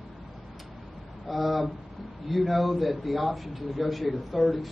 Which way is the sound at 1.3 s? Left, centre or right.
Centre.